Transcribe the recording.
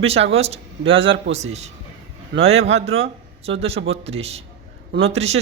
24 August 2025, 9 Bhadra 1432, 29শে।